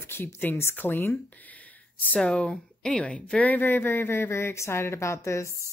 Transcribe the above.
Keep things clean. So anyway, very, very, very, very, very excited about this.